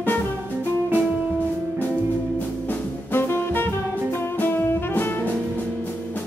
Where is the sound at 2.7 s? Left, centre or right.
Left.